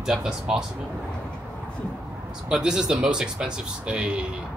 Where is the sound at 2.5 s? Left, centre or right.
Centre.